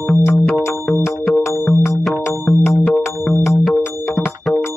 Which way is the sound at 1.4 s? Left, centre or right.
Left.